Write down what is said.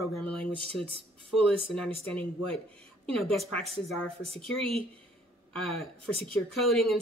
Programming language to its fullest and understanding what, best practices are for security, for secure coding and